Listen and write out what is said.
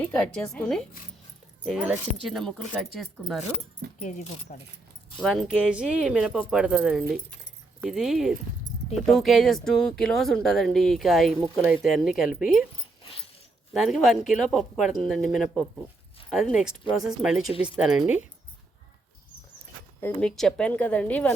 Cut చేసుకుని ఇలా చిన్న చిన్న ముక్కలు కట్ చేసుకున్నారు. కేజీ పప్పు పడుతుంది. 1 కేజీ మినపప్పు పడుతుందండి. ఇది 2 కేజెస్, 2 కిలోస్ ఉంటుందండి ఈ కాయ ముక్కలు అయితే అన్నీ కలిపి. దానికి 1 కిలో పప్పు పడుతుందండి మినపప్పు. అది నెక్స్ట్ ప్రాసెస్ మళ్ళీ చూపిస్తానండి. మీకు చెప్పాను కదండి.